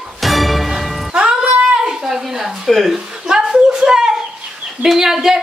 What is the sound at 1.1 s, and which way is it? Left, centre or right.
Music, right.